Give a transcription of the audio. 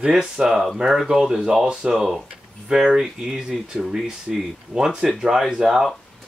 This marigold is also very easy to reseed. Once it dries out,